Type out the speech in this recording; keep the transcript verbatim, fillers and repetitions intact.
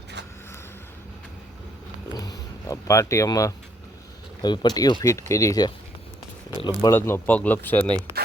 આ પાટિયામાં હવે પટ્ટીઓ ફિટ કરી છે, એટલે બળદનો પગ લપસે નહીં.